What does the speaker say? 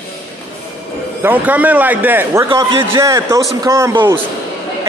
Don't come in like that. Work off your jab. Throw some combos.